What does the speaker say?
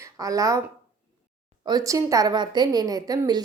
అలా వచ్చిన తర్వాతే నేనైతే మిల్క్.